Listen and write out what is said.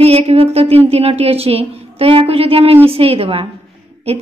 1 ବିଭକ୍ତ 3 ତିନୋଟି ଅଛି। ତ ଏହାକୁ ଯଦି ଆମେ ମିଶାଇ ଦେବା, ଏ।